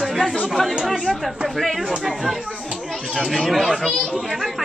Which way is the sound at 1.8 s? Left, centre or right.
Centre.